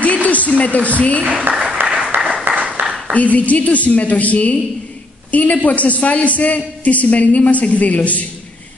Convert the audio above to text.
Η δική τους συμμετοχή είναι που εξασφάλισε τη σημερινή μας εκδήλωση.